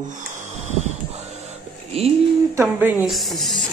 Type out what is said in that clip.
E também esses.